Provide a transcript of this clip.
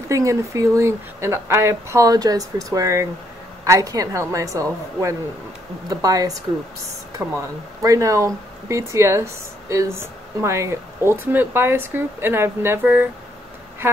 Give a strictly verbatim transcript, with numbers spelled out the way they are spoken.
Thing and feeling, and I apologize for swearing. I can't help myself when the bias groups come on. Right now, B T S is my ultimate bias group, and I've never had